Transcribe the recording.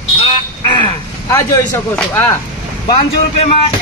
આ જોઈ શકો છો, આ 500 રૂપિયામાં.